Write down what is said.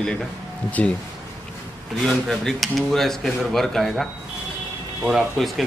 मिलेगा। जी। Rayon fabric पूरा इसके अंदर वर्क आएगा और आपको इसके।